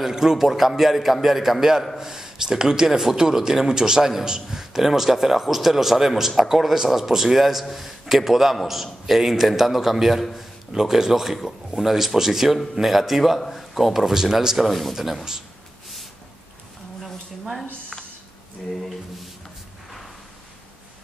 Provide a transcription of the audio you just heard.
El club por cambiar y cambiar y cambiar. Este club tiene futuro, tiene muchos años. Tenemos que hacer ajustes, los haremos acordes a las posibilidades que podamos e intentando cambiar lo que es lógico, una disposición negativa como profesionales que ahora mismo tenemos. ¿Alguna cuestión más?